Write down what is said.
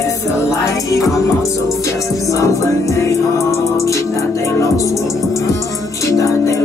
Feel like I'm on so fast, keep that they low. Keep that they.